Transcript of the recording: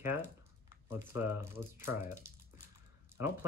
Cat. Let's try it. I don't plan.